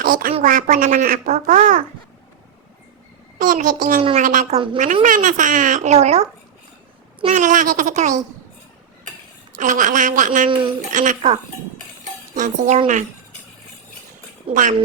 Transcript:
Ang gwapo ng mga apo ko. Ayan, kasi tingnan mo mga dagom. Manang-mana sa lolo. Mga lalaki kasi to eh. Alaga-alaga ng anak ko. Yan si Yuna. Dam.